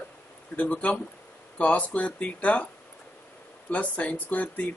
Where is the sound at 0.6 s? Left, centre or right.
Left.